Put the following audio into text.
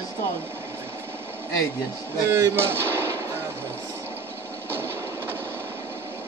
Egyes. Jöjj már! Ez az.